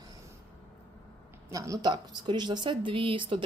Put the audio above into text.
А, ну так, скоріш за все, дві 100.